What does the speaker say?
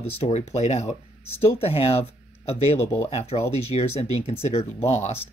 The story played out, still to have available after all these years and being considered lost.